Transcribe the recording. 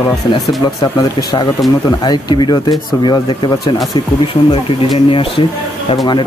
ভালো আছেন। এসএফ ব্লগসে আপনাদেরকে স্বাগতম নতুন আরেকটি ভিডিওতে। সো ভিউয়ার্স দেখতে পাচ্ছেন আজকে খুবই সুন্দর একটি ডিজাইন নিয়ে আসছি এবং 100।